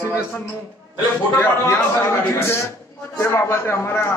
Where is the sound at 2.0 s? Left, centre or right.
Left.